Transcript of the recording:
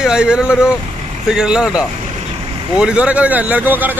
ഹൈവേയിലുള്ളൊരു സിഗ്നലാണ് കേട്ടോ. പോലീസുകാരൊക്കെ എല്ലാവർക്കും.